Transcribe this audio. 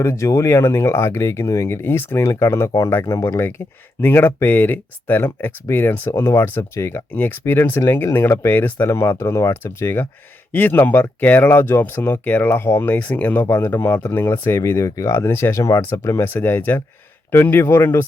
ഒരു ജോലിയാണ് നിങ്ങൾ ആഗ്രഹിക്കുന്നുവെങ്കിൽ ഈ സ്ക്രീനിൽ കാണുന്ന കോൺടാക്ട് നമ്പറിലേക്ക് നിങ്ങളുടെ പേര്, സ്ഥലം, എക്സ്പീരിയൻസ് ഒന്ന് വാട്സപ്പ് ചെയ്യുക. ഇനി എക്സ്പീരിയൻസ് ഇല്ലെങ്കിൽ നിങ്ങളുടെ പേര്, സ്ഥലം മാത്രം ഒന്ന് വാട്സപ്പ് ചെയ്യുക. ഈ നമ്പർ കേരള ജോബ്സ് എന്നോ കേരള ഹോം നേഴ്സിംഗ് എന്നോ പറഞ്ഞിട്ട് മാത്രം നിങ്ങൾ സേവ് ചെയ്ത് വെക്കുക. അതിനുശേഷം വാട്സപ്പിൽ മെസ്സേജ് അയച്ചാൽ 24x